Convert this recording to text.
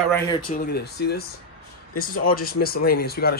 Right here too, look at this. See this? This is all just miscellaneous. We got a